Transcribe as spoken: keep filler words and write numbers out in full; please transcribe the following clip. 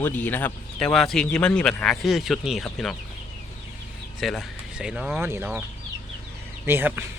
ดีนะครับ แต่ว่าสิ่งที่มันมีปัญหาคือชุดนี้ครับพี่น้อง เสร็จละใส่น้อนี่เนาะ นี่ครับ